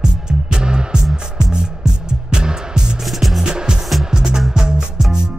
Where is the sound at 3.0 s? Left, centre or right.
Centre.